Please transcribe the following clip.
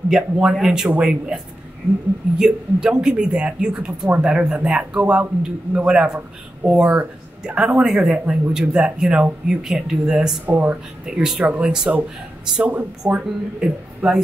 Get 1 inch away with. You, don't give me that. You could perform better than that. Go out and do whatever. Or I don't want to hear that language of that, you know, you can't do this or that you're struggling. So, so important advice.